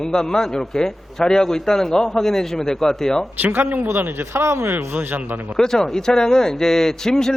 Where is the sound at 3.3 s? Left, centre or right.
Right.